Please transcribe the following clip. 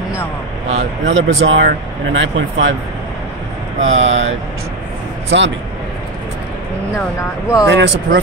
No. Another Bazaar and a 9.5 Zombie. No, not well. Then there's a